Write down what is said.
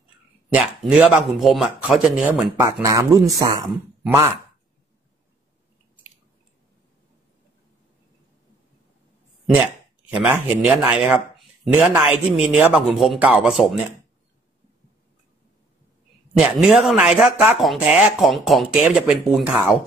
เนี่ยเนื้อบางขุนพรหมอ่ะเขาจะเนื้อเหมือนปากน้ำรุ่น3มาก เนี่ยเห็นไหมเห็นเนื้อในไหมครับเนื้อในที่มีเนื้อบางขุนพรหมเก่าผสมเนี่ย เนื้อข้างในถ้าของแท้ของเกมจะเป็นปูนขาว